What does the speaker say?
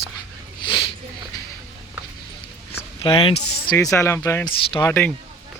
Friends, Srisailam friends starting.